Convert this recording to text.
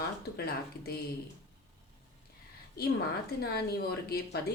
ಮಾತುಗಳಾಗಿದೆ. ಈ ಮಾತನ್ನ ನೀವು ಅವ್ರಿಗೆ ಪದೇ.